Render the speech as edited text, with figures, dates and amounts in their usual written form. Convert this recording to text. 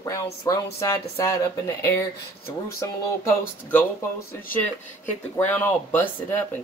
Around, thrown side to side up in the air, through some little posts, goal posts and shit, hit the ground all busted up and